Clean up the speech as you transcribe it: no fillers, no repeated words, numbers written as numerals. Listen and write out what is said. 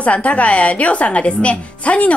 さん、高谷亮さんがですね、3人の